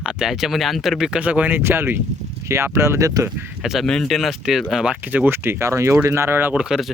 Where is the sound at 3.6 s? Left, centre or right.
Centre.